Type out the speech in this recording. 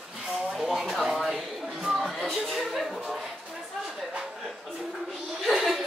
かわいい。これ猿だよ。